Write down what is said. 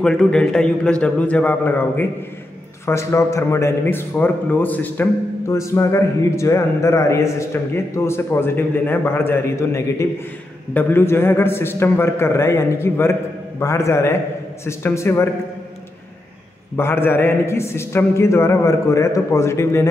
Equal to delta U plus W जब आप लगाओगे first law of thermodynamics for close system, तो इसमें अगर हीट जो है अंदर आ रही है सिस्टम के तो उसे पॉजिटिव लेना है, बाहर जा रही है तो नेगेटिव। डब्ल्यू जो है अगर सिस्टम वर्क कर रहा है यानी कि वर्क बाहर जा रहा है, सिस्टम से वर्क बाहर जा रहा है यानी कि सिस्टम के द्वारा वर्क हो रहा है तो पॉजिटिव लेना है।